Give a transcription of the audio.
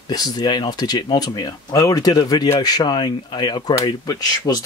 This is the 8.5 digit multimeter. I already did a video showing a upgrade which was